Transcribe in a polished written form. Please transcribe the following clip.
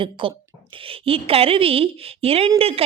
இருக்கும். இக்கருவி இரண்டு.